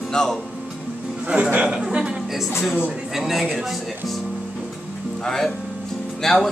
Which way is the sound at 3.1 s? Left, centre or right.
Centre.